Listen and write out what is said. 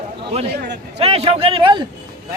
बोल. ए, शौकरी बोल.